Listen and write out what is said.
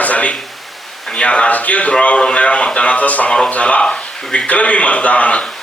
झाली आणि या राजकीय धुरळा उडवणाऱ्या मतदानाचा समारोप झाला विक्रमी मतदानानं.